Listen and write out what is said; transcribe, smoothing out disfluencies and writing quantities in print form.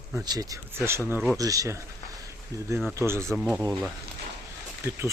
Значить, це що на рожище людина теж замовила під ту.